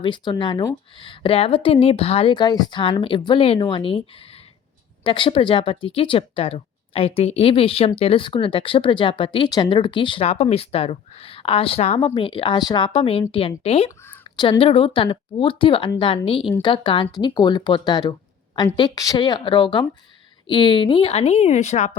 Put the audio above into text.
భావిస్తున్నాను. రేవతిని భార్యగా ఈ స్థానం ఇవ్వలేను అని దక్ష ప్రజాపతికి చెప్తారు. అయితే ఈ విషయం తెలుసుకున్న దక్ష ప్రజాపతి చంద్రుడికి శ్రాపం ఇస్తారు. ఆ శ్రాపం ఏంటి అంటే చంద్రుడు తన పూర్తి అందాన్ని ఇంకా కాంతిని కోల్పోతారు. అంటే క్షయ రోగం అని శ్రాపం.